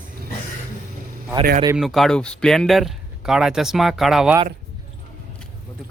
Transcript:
હારે હારે એમનું કાળું સ્પ્લેન્ડર, કાળા ચશ્મા, કાળા વાર, બધું.